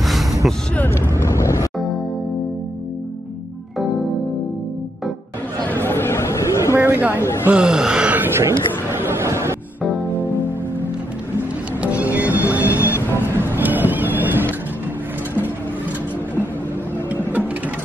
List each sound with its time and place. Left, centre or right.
0.0 s a sound: centre
0.7 s speech: left
1.2 s music: left
5.9 s chatter: left
6.7 s a sound: right
7.4 s speech: centre
8.2 s speech: right
9.0 s a sound: right
11.8 s music: centre
13.1 s cat: right